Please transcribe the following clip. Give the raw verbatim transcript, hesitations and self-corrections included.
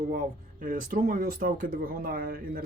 Струмові уставки двигуна.